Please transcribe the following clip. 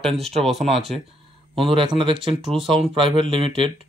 Transistor বসানো আছে। বন্ধুরা, এখানে দেখছেন true sound private limited.